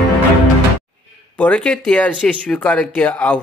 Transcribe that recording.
ಪೊರಕೆ ತಯಾರಿಸಿ ಸ್ವೀಕಾರಕ್ಕೆ.